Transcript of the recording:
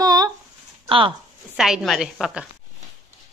साइडमा रे पक्का।